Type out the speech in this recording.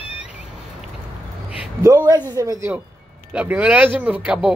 Dos veces se metió. La primera vez se me escapó.